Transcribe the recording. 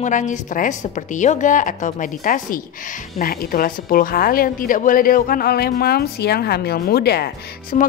Mengurangi stres seperti yoga atau meditasi. Nah, itulah 10 hal yang tidak boleh dilakukan oleh moms yang hamil muda. Semoga